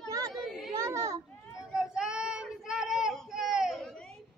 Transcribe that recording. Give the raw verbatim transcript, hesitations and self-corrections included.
Got this, brother. Go, Zane, you got it.